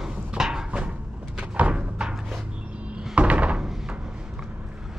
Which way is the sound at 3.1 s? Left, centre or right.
Right.